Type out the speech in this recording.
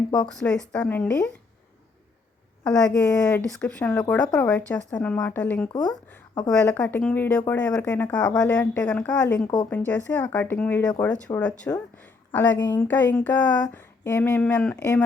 బాక్స్లో ఇస్తానండి. అలాగే డిస్క్రిప్షన్లో కూడా ప్రొవైడ్ చేస్తానన్నమాట లింకు. ఒకవేళ కటింగ్ వీడియో కూడా ఎవరికైనా కావాలి అంటే కనుక ఆ లింక్ ఓపెన్ చేసి ఆ కటింగ్ వీడియో కూడా చూడొచ్చు. అలాగే ఇంకా ఇంకా ఏమేమి.